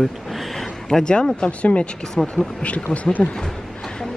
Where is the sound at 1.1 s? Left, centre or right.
Left.